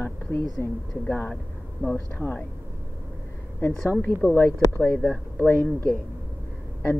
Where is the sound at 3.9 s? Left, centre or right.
Left.